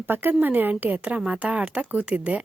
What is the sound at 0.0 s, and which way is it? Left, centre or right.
A woman's voice, right.